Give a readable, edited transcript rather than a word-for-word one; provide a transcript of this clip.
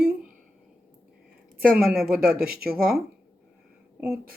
Це в мене вода дощова. От.